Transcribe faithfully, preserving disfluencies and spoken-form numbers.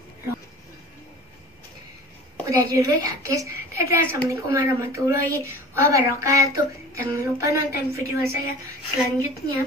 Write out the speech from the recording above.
Udah dulu ya guys. Dadah, assalamualaikum warahmatullahi wabarakatuh. Jangan lupa nonton video saya selanjutnya.